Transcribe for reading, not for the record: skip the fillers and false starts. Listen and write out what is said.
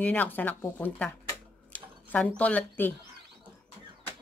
Yun na kung saan ako pupunta. Santol at tea.